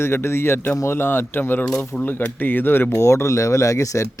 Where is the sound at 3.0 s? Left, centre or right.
Left.